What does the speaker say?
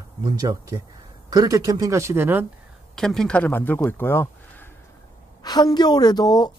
문제없게. 그렇게 캠핑카 시대는 캠핑카를 만들고 있고요. 한겨울에도.